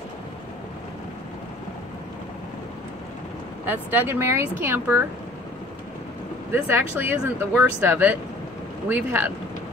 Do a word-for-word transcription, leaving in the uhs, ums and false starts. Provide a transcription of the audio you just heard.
That's Doug and Mary's camper. This actually isn't the worst of it. We've had